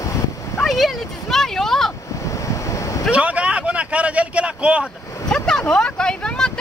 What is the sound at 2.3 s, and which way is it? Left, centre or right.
Waves, left.